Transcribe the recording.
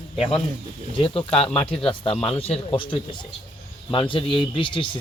এখন যেহেতু মাটির রাস্তা, মানুষের কষ্ট হইতেছে, মানুষের এই বৃষ্টির।